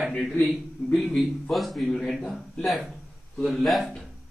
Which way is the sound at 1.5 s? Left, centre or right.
Centre.